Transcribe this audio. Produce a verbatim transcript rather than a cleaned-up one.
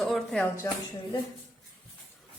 Ortaya alacağım şöyle.